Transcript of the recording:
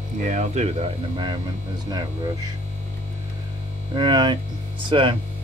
Yeah, I'll do that in a moment, there's no rush. Right, so.